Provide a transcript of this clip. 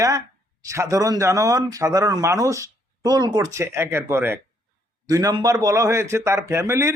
সাধারণ জনগণ, সাধারণ মানুষ ট্রোল করছে একের পর এক। 2 নম্বর বলা হয়েছে তার ফ্যামিলির।